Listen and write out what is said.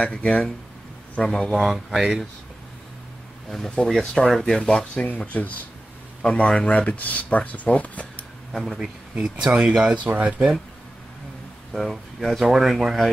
Back again from a long hiatus. And before we get started with the unboxing, which is on Mario and Rabbids Sparks of Hope, I'm going to be telling you guys where I've been. So if you guys are wondering where I